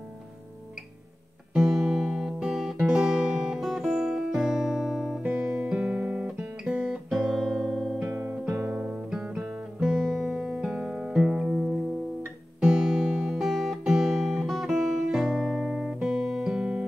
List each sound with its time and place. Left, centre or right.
1.5 s music: centre
5.2 s music: right
5.7 s guitar: centre
7.1 s music: centre
8.1 s music: centre
9.8 s music: centre
16.0 s music: centre